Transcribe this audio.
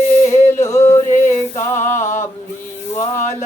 এলো রে কামলিওয়ালা।